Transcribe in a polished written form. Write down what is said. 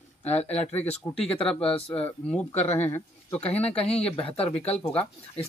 Electric scooty की तरफ move कर रहे हैं, तो कहीं ना कहीं ये बेहतर विकल्प होगा। इस।